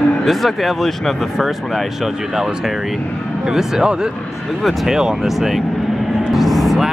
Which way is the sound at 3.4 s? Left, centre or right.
Centre.